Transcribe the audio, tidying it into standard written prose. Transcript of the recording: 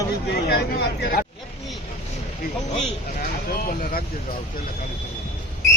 21, 26. રાખજે. છેલ્લે ખાલી.